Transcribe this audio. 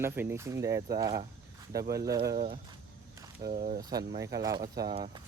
Finishing द्यायचा, double Sunmica लावायचा.